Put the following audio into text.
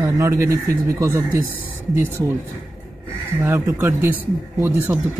Not getting fixed because of this holes. So I have to cut this both this of the.